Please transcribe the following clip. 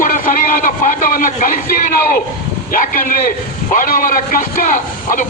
ಕೂಡ ಸರಿಯಾದ ಪಾಠವನ್ನ ಕಲಿಸ್ತೀವಿ ನಾವು. ಯಾಕಂದ್ರೆ ಬಡವರ ಕಷ್ಟ ಅದು.